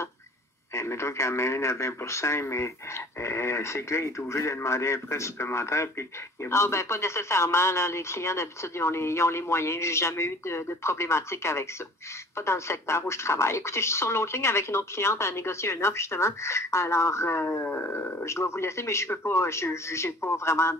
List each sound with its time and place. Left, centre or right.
0.7 s a man's voice: left